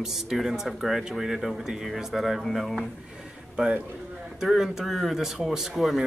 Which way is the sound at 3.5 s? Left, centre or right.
Centre.